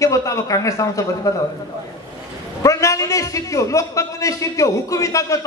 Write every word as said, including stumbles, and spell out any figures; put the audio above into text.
के भयो त अब काङ्ग्रेस आउँछ भन्ने কথা होइन। प्रणाली नै सिद्धियो, लोकतन्त्र नै सिद्धियो, हुकुमी तन्त्र।